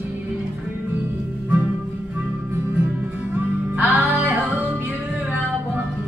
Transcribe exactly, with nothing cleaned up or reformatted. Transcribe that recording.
For me. I hope you're out walking.